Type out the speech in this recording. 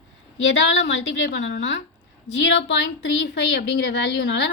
எதால் மல்டிப்ளை பண்ணணும்னா 0.35 அப்படிங்கிற வேல்யூனால.